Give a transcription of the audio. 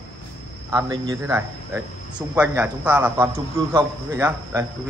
An ninh như thế này. Đấy, xung quanh nhà chúng ta là toàn chung cư không quý vị nhá. Đây quý vị.